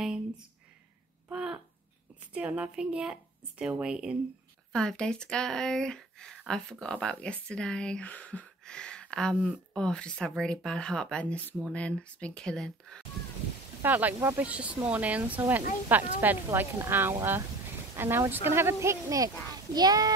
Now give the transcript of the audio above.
But still nothing yet. Still waiting. 5 days to go. I forgot about yesterday. Oh, I've just had really bad heartburn this morning. It's been killing. I felt like rubbish this morning, so I went back to bed for like an hour. And now we're just gonna have a picnic. Yeah.